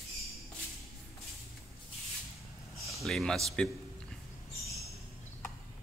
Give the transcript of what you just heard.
5 speed.